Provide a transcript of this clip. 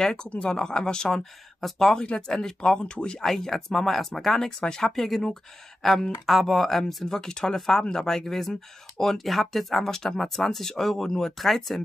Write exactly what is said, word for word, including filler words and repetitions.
Geld gucken, sondern auch einfach schauen, was brauche ich letztendlich. Brauchen tue ich eigentlich als Mama erstmal gar nichts, weil ich habe hier genug. Ähm, aber ähm, sind wirklich tolle Farben dabei gewesen. Und ihr habt jetzt einfach statt mal zwanzig Euro nur dreizehn.